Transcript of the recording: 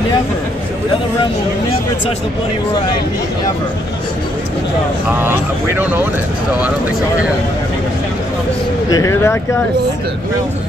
Never. NetherRealm will never touch the Bloody Roar IP ever. We don't own it, so I don't think we can. You hear that, guys? Who owns it?